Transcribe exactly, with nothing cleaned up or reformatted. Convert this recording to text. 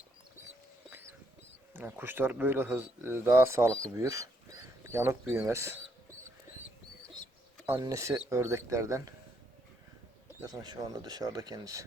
Yani kuşlar böyle hız, daha sağlıklı büyür. Yanık büyümez. Annesi ördeklerden. Zaten şu anda dışarıda kendisi.